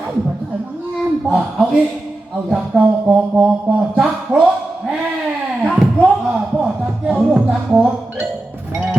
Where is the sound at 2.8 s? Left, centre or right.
Centre.